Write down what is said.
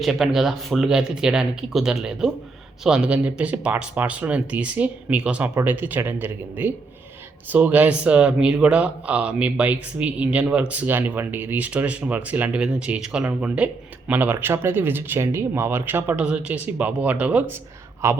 చెప్పాను కదా, ఫుల్గా అయితే తీయడానికి కుదరలేదు. సో అందుకని చెప్పేసి పార్ట్స్లో నేను తీసి మీకోసం అప్లోడ్ అయితే చేయడం జరిగింది. సో గైస్, మీరు కూడా మీ బైక్స్వి ఇంజన్ వర్క్స్ కానివ్వండి, రీస్టోరేషన్ వర్క్స్ ఇలాంటివి ఏదైనా చేయించుకోవాలనుకుంటే మన వర్క్షాప్ని అయితే విజిట్ చేయండి. మా వర్క్షాప్ అడ్రస్ వచ్చేసి బాబు ఆటో వర్క్స్.